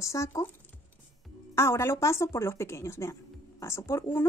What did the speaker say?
Saco. Ahora lo paso por los pequeños, vean. Paso por uno.